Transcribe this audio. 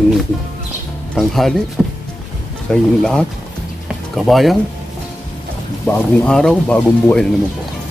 Tanghali sa inyong lahat. Kabayan, bagong araw, bagong buhay na naman po.